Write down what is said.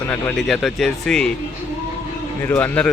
ఉన్నటువంటి జత వచ్చేసి మీరు అందరూ.